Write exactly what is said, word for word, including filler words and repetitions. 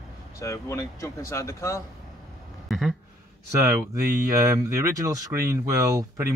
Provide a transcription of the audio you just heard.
So we want to jump inside the car. Mm-hmm. So the um, the original screen will pretty